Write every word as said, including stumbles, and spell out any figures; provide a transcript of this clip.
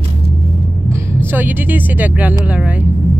So you didn't see the granola, right?